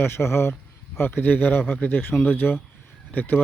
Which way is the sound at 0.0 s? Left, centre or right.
Left.